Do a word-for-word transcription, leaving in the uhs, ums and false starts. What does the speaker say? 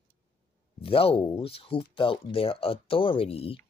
those who felt their authority.